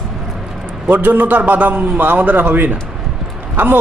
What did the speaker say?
ওর জন্য তো আর বাদাম আমাদের আর হবেই না। আম্মু।